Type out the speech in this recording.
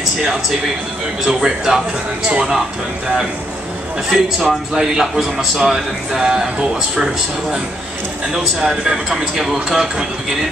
See it on TV, but the boot was all ripped up and torn up, and a few times Lady Luck was on my side and brought us through. So, and also had a bit of a coming together with Kirkham at the beginning.